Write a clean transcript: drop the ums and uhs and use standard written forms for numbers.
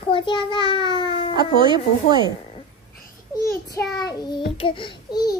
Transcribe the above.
婆跳啦！阿婆又不会。一圈一个，一。